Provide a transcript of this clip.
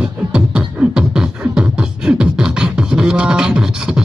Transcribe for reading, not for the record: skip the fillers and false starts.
5.